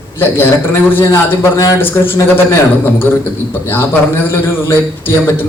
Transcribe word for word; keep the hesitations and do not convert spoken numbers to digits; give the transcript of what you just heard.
ഇല്ല, ക്യാരക്ടറിനെ കുറിച്ച് ഞാൻ ആദ്യം പറഞ്ഞ ഡിസ്ക്രിപ്ഷനൊക്കെ തന്നെയാണ്. നമുക്ക് ഇപ്പം ഞാൻ പറഞ്ഞതിലൊരു റിലേറ്റ് ചെയ്യാൻ പറ്റുന്ന.